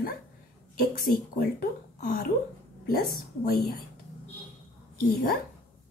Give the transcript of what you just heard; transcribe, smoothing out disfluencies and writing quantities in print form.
X equal to 6 plus Y ಆಯಿತು. ಈಗ.